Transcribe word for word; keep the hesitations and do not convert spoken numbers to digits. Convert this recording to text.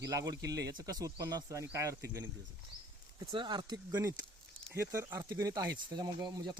ही लागवड केलेली आहे, याचं कसं उत्पन्न असतं आणि काय आर्थिक गणित याचं? याचं आर्थिक गणित हे तर आर्थिक गणित आहेच. त्याच्यामागं म्हणजे आता.